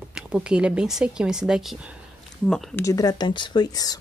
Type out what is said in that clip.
Porque ele é bem sequinho esse daqui. Bom, de hidratantes foi isso.